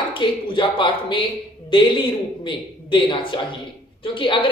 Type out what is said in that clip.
के पूजा पाठ में डेली रूप में देना चाहिए, क्योंकि अगर